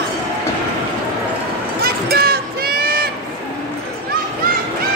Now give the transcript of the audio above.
Let's go, Tim!